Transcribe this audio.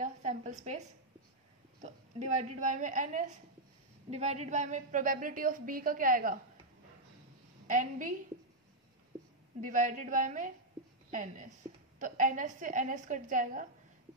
Sample space, तो divided by में NS divided by में probability of B का क्या आएगा, NB divided by में NS। तो NS से NS cut जाएगा।